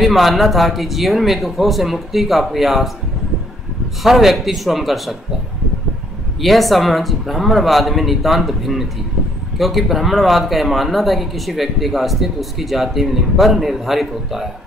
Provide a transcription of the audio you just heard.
भी मानना था कि जीवन में दुखों से मुक्ति का प्रयास हर व्यक्ति स्वयं कर सकता है। यह समझ ब्राह्मणवाद में नितांत भिन्न थी, क्योंकि ब्राह्मणवाद का यह मानना था कि किसी व्यक्ति का अस्तित्व उसकी जाति एवं लिंग पर निर्धारित होता है।